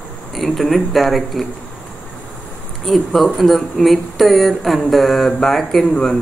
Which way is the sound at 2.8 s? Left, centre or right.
Centre.